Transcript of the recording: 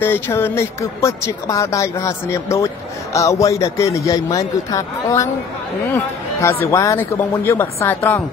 ទេឈើនេះគឺពិតជាក្បាលដែករហស្សនាមដូចអ្វីដែលគេនិយាយមែន គឺថាខ្លាំង ថាសេវានេះគឺបងប្អូនយើងមកខ្សែត្រង់។